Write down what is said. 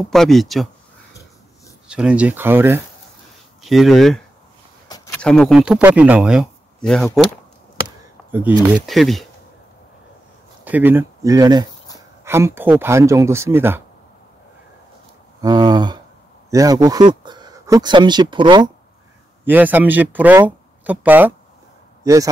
톱밥이 있죠. 저는 이제 가을에 게를 사 먹으면 톱밥이 나와요. 얘하고 여기 얘 퇴비. 퇴비는 1년에 한 포 반 정도 씁니다. 얘하고 흙 30%, 얘 30%, 톱밥, 얘.